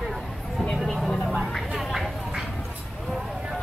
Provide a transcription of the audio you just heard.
Sige, bigay ko na lang.